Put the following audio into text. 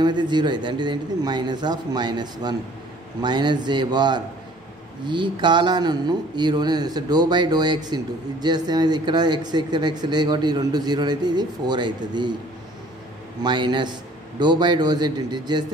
ఏమైతే జీరో అవుతుంది. అంటే ఇదేంటిది? Minus of minus one minus j bar. ఈ కాలాను ఈ రోనే చేస్తే do by do x into ఇది చేస్తే ఏమైతే ఇక్కడ ఎక్స్ ఇక్కడ ఎక్స్ లేదు కాబట్టి ఈ రెండు జీరోలు అయితే ఇది ఫోర్ అవుతుంది. Minus do by do z into ఇది చేస్తే.